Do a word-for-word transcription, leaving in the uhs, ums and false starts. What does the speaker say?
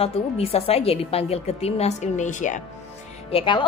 Bisa saja dipanggil ke Timnas Indonesia. Ya kalau